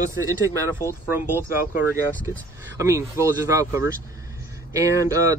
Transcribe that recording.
It's the intake manifold from both valve cover gaskets. I mean, well, just valve covers. And